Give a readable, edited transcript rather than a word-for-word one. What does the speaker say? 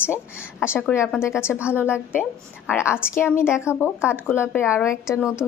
আশা করি আপনাদের কাছে ভালো লাগবে। আর আজকে আমি দেখাবো কাঠগোলাপের আরও একটা নতুন।